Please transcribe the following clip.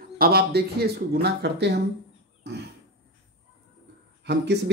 अब आप देखिए इसको गुना करते हैं हम किस।